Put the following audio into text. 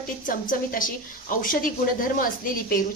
चमचमीत अशी औषधी गुणधर्म असलेली पेरू.